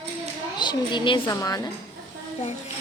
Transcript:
Şimdi ne zamanı?